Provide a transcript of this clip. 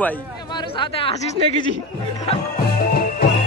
भाई। हमारे साथ है आशीष नेगी जी।